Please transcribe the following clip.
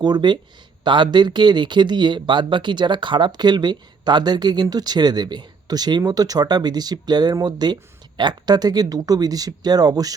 করবে তাদেরকে রেখে দিয়ে বাদবাকি যারা খারাপ খেলবে তাদেরকে কিন্তু ছেড়ে দেবে। তো সেই মতো ছটা বিদেশি প্লেয়ারের মধ্যে একটা থেকে দুটো বিদেশি প্লেয়ার অবশ্যই।